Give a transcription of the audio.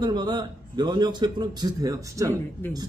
사람들마다 면역 세포는 비슷해요. 숫자는. 네네, 네.